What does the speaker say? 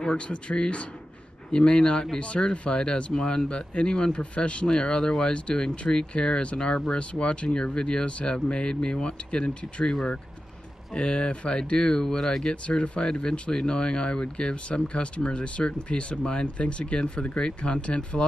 Works with trees? You may not be certified as one, but anyone professionally or otherwise doing tree care as an arborist, watching your videos have made me want to get into tree work. If I do, would I get certified eventually, knowing I would give some customers a certain peace of mind? Thanks again for the great content.